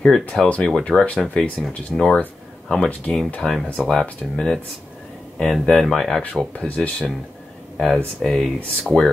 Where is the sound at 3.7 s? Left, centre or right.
Left.